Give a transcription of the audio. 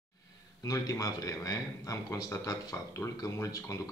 În ultima vreme am constatat faptul că mulți conducători